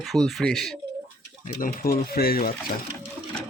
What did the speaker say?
Full fresh, একদম full fresh বাচ্চা।